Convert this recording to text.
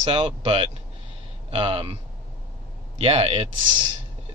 Out, but yeah, it's